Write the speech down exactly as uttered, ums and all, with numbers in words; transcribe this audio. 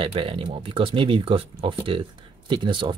Bad anymore, because maybe because of the thickness of.